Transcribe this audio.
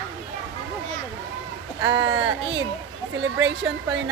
Eid celebration pa rin.